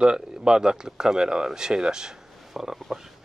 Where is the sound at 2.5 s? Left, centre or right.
Centre.